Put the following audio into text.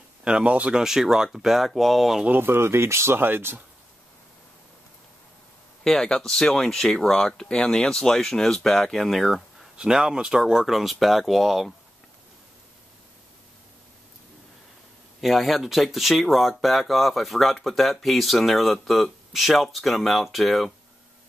And I'm also going to sheetrock the back wall and a little bit of each sides. Yeah, I got the ceiling sheetrocked and the insulation is back in there. So now I'm going to start working on this back wall. Yeah, I had to take the sheetrock back off. I forgot to put that piece in there that the shelf's going to mount to.